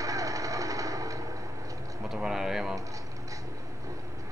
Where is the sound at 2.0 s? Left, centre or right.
Centre.